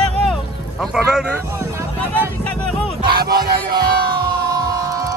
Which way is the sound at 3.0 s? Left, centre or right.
Right.